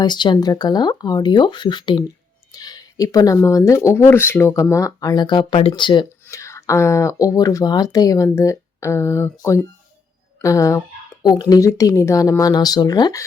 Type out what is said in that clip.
Voice Chandrakala audio 15. இப்போ நம்ம வந்து ஒவ்வொரு ஸ்லோகமாக அழகாக படித்து ஒவ்வொரு வார்த்தையை வந்து நிறுத்தி நிதானமாக நான் சொல்கிறேன்.